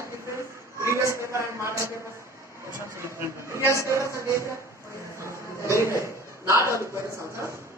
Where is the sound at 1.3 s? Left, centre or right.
Right.